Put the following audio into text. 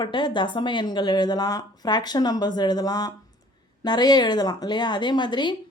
தசம எண்கள் எழுதலாம், ஃப்ராக்ஷன் நம்பர்ஸ் எழுதலாம், நிறைய எழுதலாம் இல்லையா? அதே மாதிரி.